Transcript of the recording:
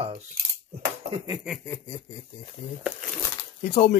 He told me.